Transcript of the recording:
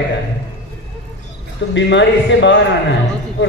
है। तो बीमारी से बाहर आना है और।